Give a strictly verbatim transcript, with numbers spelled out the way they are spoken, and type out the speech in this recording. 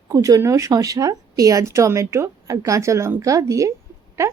কুচনো শসা, পেঁয়াজ, টমেটো আর কাঁচা লঙ্কা দিয়ে একটা।